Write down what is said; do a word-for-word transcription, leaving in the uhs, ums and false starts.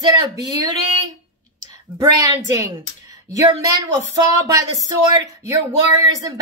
Instead of beauty, branding. Your men will fall by the sword, your warriors in